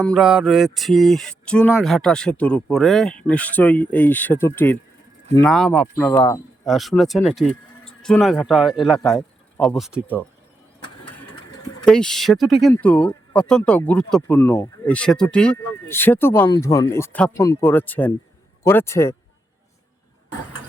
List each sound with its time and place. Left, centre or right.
0.0 s speech: centre
6.7 s speech: centre
11.9 s speech: centre